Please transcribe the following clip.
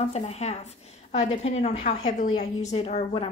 Month and a half, depending on how heavily I use it or what I'm